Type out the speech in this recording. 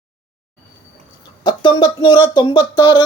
1996.